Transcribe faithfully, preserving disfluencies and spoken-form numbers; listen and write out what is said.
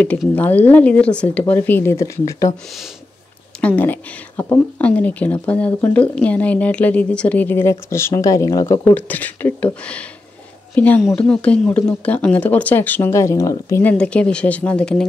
കിട്ടിയിട്ടുണ്ട്. നല്ല രീതിയിൽ റിസൾട്ട് പോലെ ഫീൽ ചെയ്തിട്ടുണ്ട് കേട്ടോ. അങ്ങനെ അപ്പം അങ്ങനെയൊക്കെയാണ്. അപ്പം അതുകൊണ്ട് ഞാൻ അതിനായിട്ടുള്ള രീതി ചെറിയ രീതിയിൽ എക്സ്പ്രഷനും കാര്യങ്ങളൊക്കെ കൊടുത്തിട്ടുണ്ട് കേട്ടോ. പിന്നെ അങ്ങോട്ട് നോക്കുക ഇങ്ങോട്ട് നോക്കുക അങ്ങനത്തെ കുറച്ച് ആക്ഷനും കാര്യങ്ങളാണ്. പിന്നെ എന്തൊക്കെയാണ് വിശേഷങ്ങൾ, എന്തൊക്കെയാണ്.